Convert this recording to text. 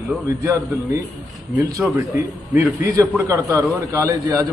విద్యార్థుల్ని నిల్చోబెట్టి మీరు ఫీజు ఎప్పుడు కడతారు అని కాలేజీ.